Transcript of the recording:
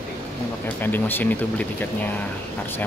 Ini pakai vending machine itu beli tiketnya. Ntar saya